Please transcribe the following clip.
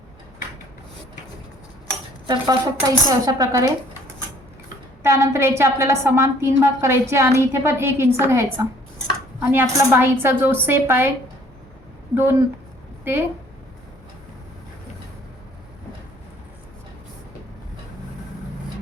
तर पाहू शकता इथे अशा प्रकारे. त्यानंतर याचे आपल्याला समान 3 भाग करायचे आणि इथे पण 1 इंच घ्यायचा आणि आपला बाहीचा जो शेप आहे 2 ते.